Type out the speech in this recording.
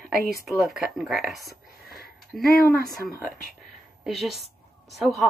I used to love cutting grass. Now, not so much. It's just so hot.